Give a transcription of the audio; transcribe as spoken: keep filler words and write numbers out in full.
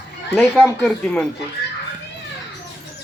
लय काम करते म्हणतो.